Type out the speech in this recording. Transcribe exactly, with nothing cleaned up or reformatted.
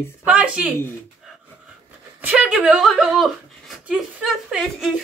Spicy. 최악이 매워요. This face is.